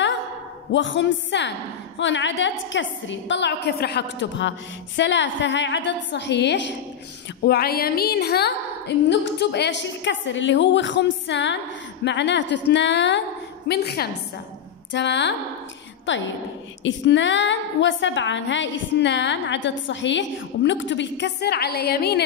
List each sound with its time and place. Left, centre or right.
0.7 s a woman's voice: left